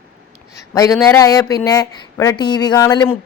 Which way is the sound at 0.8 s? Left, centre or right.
Centre.